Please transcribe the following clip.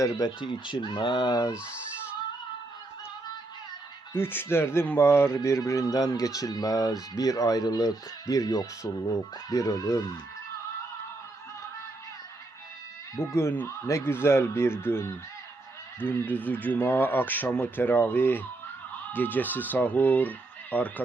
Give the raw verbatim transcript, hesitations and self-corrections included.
Şerbeti içilmez. Üç derdim var birbirinden geçilmez. Bir ayrılık, bir yoksulluk, bir ölüm. Bugün ne güzel bir gün. Gündüzü cuma, akşamı teravih, gecesi sahur, arka.